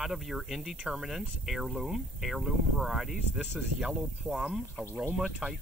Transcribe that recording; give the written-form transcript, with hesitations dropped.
Of your indeterminates, heirloom varieties. This is yellow plum, aroma type.